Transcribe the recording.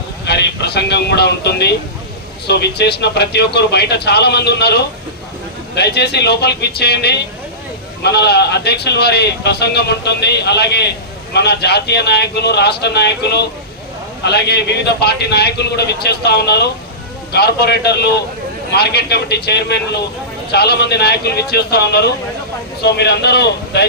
గారి ప్రసంగం కూడా ఉంటుంది. సో విచ్చేసిన ప్రతి ఒక్కరు, బయట చాలా మంది ఉన్నారు, దయచేసి లోపలికి విచ్చేయండి. మన అధ్యక్షుల వారి ప్రసంగం ఉంటుంది. అలాగే మన జాతీయ నాయకులు, రాష్ట్ర నాయకులు, అలాగే వివిధ పార్టీ నాయకులు కూడా విచ్చేస్తా ఉన్నారు. కార్పొరేటర్లు, మార్కెట్ కమిటీ చైర్మన్లు, చాలా మంది నాయకులు విచ్చేస్తా ఉన్నారు. సో మీరందరూ.